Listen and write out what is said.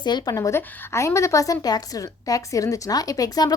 Sale பண்ணும்போது 50% tax இருந்துச்சுன்னா, இப்போ எக்ஸாம்பிள்.